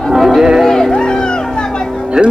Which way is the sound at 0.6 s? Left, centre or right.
Centre.